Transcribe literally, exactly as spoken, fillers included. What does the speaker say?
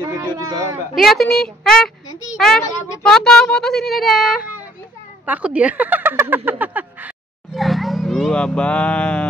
Lihat sini. Eh, eh, foto, foto sini, dadah. Takut dia. Uh, abang.